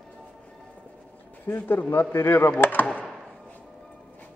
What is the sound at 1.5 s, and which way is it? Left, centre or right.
A man's voice, left.